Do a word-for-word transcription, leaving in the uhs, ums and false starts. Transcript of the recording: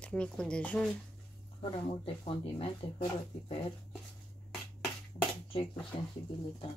Micul dejun. Fără multe condimente, fără piper, pentru cei cu sensibilitate.